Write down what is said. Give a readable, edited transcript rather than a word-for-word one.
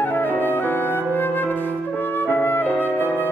(no speech)